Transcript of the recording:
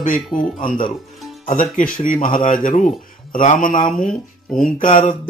ಬೇಕು ಅಂದರು. ಅದಕ್ಕೆ ಶ್ರೀ ಮಹಾರಾಜರು ರಾಮನಾಮು ಓಂಕಾರದ್ದೇ.